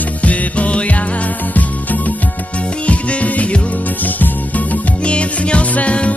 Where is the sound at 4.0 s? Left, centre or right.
Left.